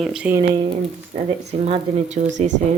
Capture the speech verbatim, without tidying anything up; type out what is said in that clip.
సీనయ్య అదే సింహాద్రిని చూసి.